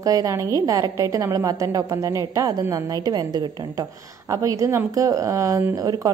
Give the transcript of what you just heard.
ഇതാണെങ്കിൽ ഡയറക്റ്റായിട്ട് നമ്മൾ മത്തന്റെ ഒപ്പം തന്നെ ഇട്ടാൽ അത് നന്നായിട്ട് വെന്ത് കിട്ടും കേട്ടോ. അപ്പോൾ ഇത് നമുക്ക് ഒരു